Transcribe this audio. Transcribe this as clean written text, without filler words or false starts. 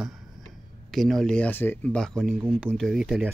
Que no le hace bajo ningún punto de vista, le hace.